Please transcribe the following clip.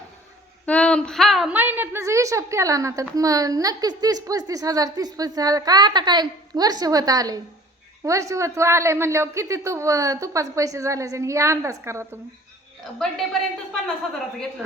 हा महिन्यातनं जर हिशोब केला ना तर मग नक्कीच 30-35 हजार, 30-35 हजार. काय आता काय वर्ष होत आले, वर्ष होत आले म्हणल्यावर किती तुपाचे पैसे झाले असेल हे अंदाज करा तुम्ही. बर्थडे पर्यंतच 50,000चं घेतलं.